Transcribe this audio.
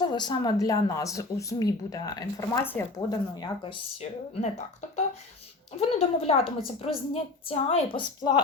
Саме для нас у ЗМІ буде інформація подана якось не так. Тобто вони домовлятимуться про зняття і